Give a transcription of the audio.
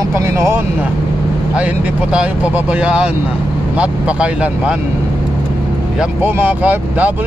Panginoon ay hindi po tayo pababayaan magpakailanman. Yan po mga ka-OFW.